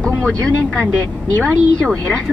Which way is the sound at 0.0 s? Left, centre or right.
Centre.